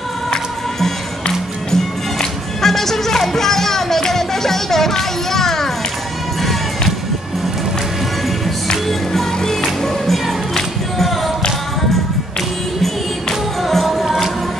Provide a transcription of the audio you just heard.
他们是不是很漂亮？每个人都像一朵花一样。